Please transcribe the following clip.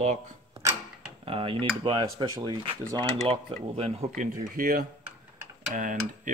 Lock. You need to buy a specially designed lock that will then hook into here, and it